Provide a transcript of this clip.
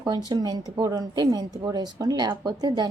కొంచెం మెంతి పొడి ఉంటే మెంతి పొడి వేసుకోండి, లేకపోతే.